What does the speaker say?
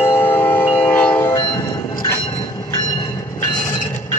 (no speech)